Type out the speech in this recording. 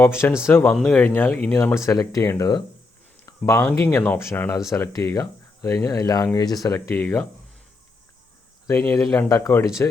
Options വന്നു കഴിഞ്ഞാൽ ഇനി നമ്മൾ സെലക്ട് ചെയ്യേണ്ടത് ബാങ്കിങ് എന്ന ഓപ്ഷനാണ്. അത് സെലക്ട് ചെയ്യുക. അത് കഴിഞ്ഞ് ലാംഗ്വേജ് സെലക്ട് ചെയ്യുക. അത് കഴിഞ്ഞ് ഇതിൽ രണ്ടക്കം അടിച്ച്.